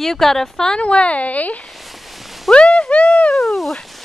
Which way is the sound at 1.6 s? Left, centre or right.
Centre.